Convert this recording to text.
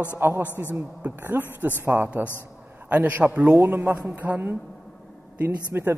Auch aus diesem Begriff des Vaters eine Schablone machen kann, die nichts mit der